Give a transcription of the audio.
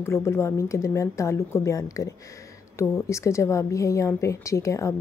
Global warming के दरमियान ताल्लुक़ को बयान करें। तो इसका जवाब भी है यहाँ पे, ठीक है। आप।